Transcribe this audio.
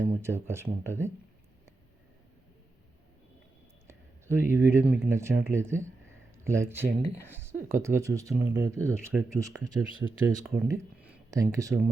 వచ్చే అవకాశం ఉంటుంది. సో ఈ వీడియో మీకు నచ్చినట్లయితే లైక్ చేయండి. కొత్తగా చూస్తున్నట్లయితే సబ్స్క్రైబ్ చేసుకోండి. Thank you so much.